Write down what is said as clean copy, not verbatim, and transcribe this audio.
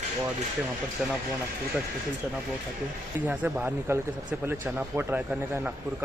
और देखते हैं वहाँ पर चना पोहा, नागपुर का स्पेशल चना पोहा खाते हैं। यहाँ से बाहर निकल के सबसे पहले चना पोहा ट्राई करने का है नागपुर का।